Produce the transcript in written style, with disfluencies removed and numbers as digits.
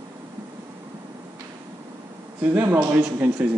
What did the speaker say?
Vocês lembram o algoritmo que a gente fez em